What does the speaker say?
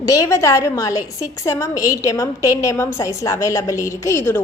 தேவதாரு மாலை 6 mm, 8 mm, 10 mm சைஸில் available இருக்குது. இதோட